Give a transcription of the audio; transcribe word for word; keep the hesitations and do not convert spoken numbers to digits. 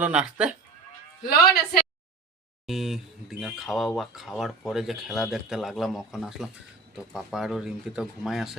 নাচতে। দিনের খাওয়া ওয়া খাওয়ার পরে যে খেলা দেখতে লাগলাম, এখন আসলাম। তো পাপা আরও রিম্পি তো ঘুমায় আছে।